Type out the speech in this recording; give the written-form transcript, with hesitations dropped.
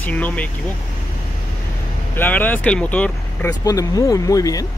Si no me equivoco. La verdad es que el motor responde muy muy bien.